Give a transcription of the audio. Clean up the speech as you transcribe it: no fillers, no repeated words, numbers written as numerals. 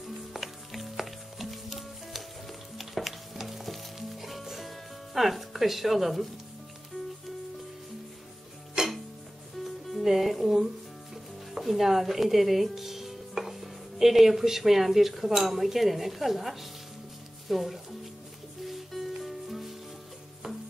Evet, artık kaşığı alalım. Ve un ilave ederek ele yapışmayan bir kıvama gelene kadar yoğuralım.